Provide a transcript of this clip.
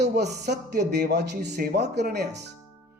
व सत्य देवाची सेवा करण्यास.